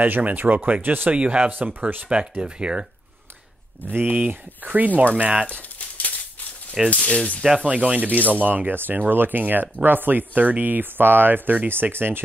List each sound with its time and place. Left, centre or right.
0.0 s speech: right
1.1 s speech: right
1.5 s speech: right
2.0 s speech: right
3.9 s speech: right
5.5 s a sound: left
7.0 s speech: centre
7.6 s speech: right